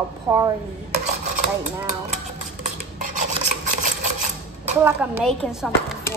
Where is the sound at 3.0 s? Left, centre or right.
Right.